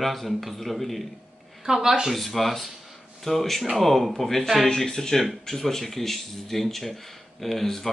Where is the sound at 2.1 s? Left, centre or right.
Centre.